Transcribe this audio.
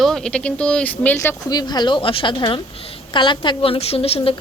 এটা কিন্তু স্মেলটা খুবই ভালো, অসাধারণ। কালার থাকবে অনেক সুন্দর সুন্দর।